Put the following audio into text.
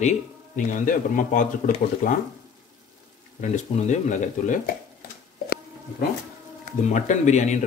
நீங்கள் வந்து அப்புறமா பார்த்துட்டு கூட போட்டுக்கலாம். 2 ஸ்பூன் வந்து மிளகாய்த்தூள். அப்புறம் இது மட்டன் பிரியாணின்ற.